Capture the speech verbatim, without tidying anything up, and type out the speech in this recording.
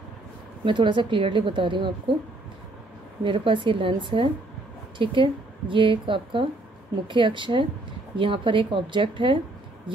मैं थोड़ा सा क्लियरली बता रही हूँ आपको। मेरे पास ये लेंस है, ठीक है, ये एक आपका मुख्य अक्ष है, यहाँ पर एक ऑब्जेक्ट है।